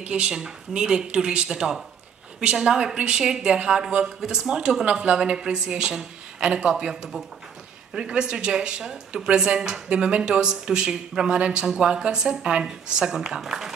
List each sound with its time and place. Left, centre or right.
0.1 s a woman's voice: centre